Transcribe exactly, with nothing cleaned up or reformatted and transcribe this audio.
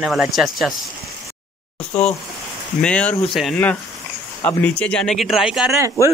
वाला चस चस। दोस्तों मैं और हुसैन ना अब नीचे जाने की ट्राई कर रहे हैं। वो।